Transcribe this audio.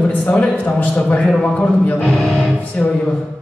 Представлять, потому что по первым аккордам, я думаю, все вы ее.